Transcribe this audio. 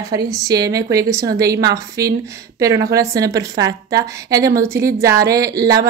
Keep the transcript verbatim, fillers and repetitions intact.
A fare insieme quelli che sono dei muffin per una colazione perfetta e andiamo ad utilizzare la